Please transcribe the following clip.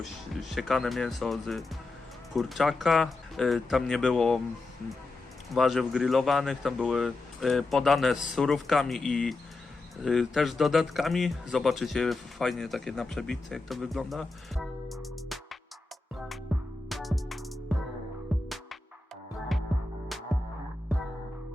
Siekane mięso z kurczaka. Tam nie było warzyw grillowanych, tam były podane z surówkami i też z dodatkami. Zobaczycie fajnie takie na przebitce, jak to wygląda.